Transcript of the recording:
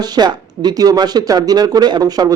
দ্বিতীয় মাসে 4 দিনার করে এবং সর্ব